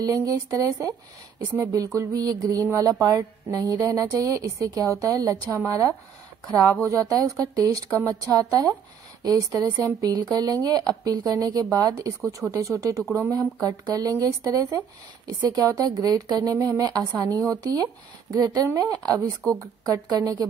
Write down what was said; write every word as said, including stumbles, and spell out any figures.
लेंगे इस तरह से। इसमें बिल्कुल भी ये ग्रीन वाला पार्ट नहीं रहना चाहिए। इससे क्या होता है, लच्छा हमारा खराब हो जाता है, उसका टेस्ट कम अच्छा आता है। ये इस तरह से हम पील कर लेंगे। अब पील करने के बाद इसको छोटे छोटे टुकड़ों में हम कट कर लेंगे इस तरह से। इससे क्या होता है, ग्रेट करने में हमें आसानी होती है ग्रेटर में। अब इसको कट करने के।